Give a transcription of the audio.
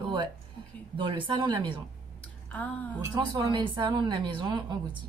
Ouais. Dans le salon de la maison. Ah, pour transformer le salon de la maison en boutique.